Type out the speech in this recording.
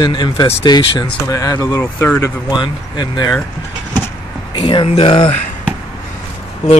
Infestation, so I'm going to add a little third of one in there. And a little